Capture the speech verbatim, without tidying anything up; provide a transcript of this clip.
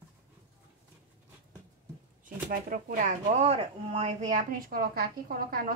A gente vai procurar agora uma E V A pra gente colocar aqui e colocar a nossa.